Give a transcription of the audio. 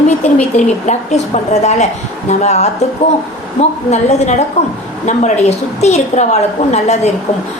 திரும்பி திரும்பி திரும்பி ப்ராக்டிஸ் பண்ணுறதால நம்ம ஆற்றுக்கும் நல்லது நடக்கும், நம்மளுடைய சுற்றி இருக்கிறவாளுக்கும் நல்லது இருக்கும்.